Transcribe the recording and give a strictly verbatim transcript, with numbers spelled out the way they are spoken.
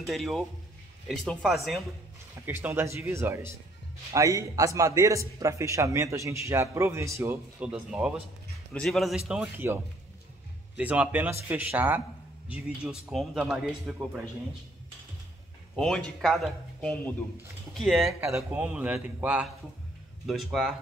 Anterior, eles estão fazendo a questão das divisórias. Aí as madeiras para fechamento a gente já providenciou, todas novas. Inclusive elas estão aqui, ó. Eles vão apenas fechar, dividir os cômodos. A Maria explicou pra gente onde cada cômodo, o que é cada cômodo, né? Tem quarto, dois quartos.